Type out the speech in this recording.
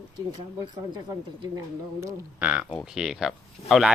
กินข้าวเบิดก่อน ซะก่อน จั่งกินน้ำลองดู โอเคครับ เอาหลาย